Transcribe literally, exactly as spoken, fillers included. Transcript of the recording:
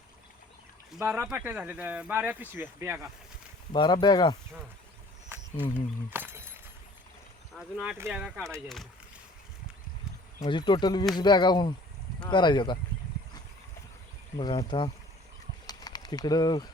बारा पाट्या झाल्या, बारा पिशव्या बॅगा. बारा बॅगा. हम्म, हम्म, हम्म. अजून आठ बॅगा काढायच्या आहेत. म्हणजे टोटल वीस बॅगा होऊन करायचे आता. बघा आता तिकडं.